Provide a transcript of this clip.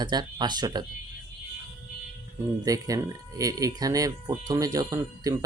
1500 টাকা। দেখেন, এখানে প্রথমে যখন।